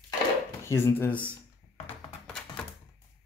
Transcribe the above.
Hier sind es.